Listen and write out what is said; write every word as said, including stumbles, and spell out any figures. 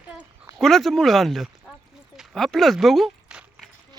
कोणाचं मुळं आणलं? आपलंच बघू.